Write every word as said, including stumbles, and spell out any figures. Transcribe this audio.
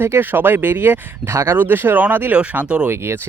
থেকে সবাই বেরিয়ে ঢাকার উদ্দেশ্যে রওনা দিলেও শান্ত রয়ে গিয়েছে।